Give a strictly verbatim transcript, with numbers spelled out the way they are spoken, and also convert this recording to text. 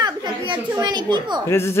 Because we have too many people. Because it's